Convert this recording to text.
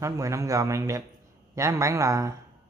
Note 10 5G màn đẹp, giá em bán là.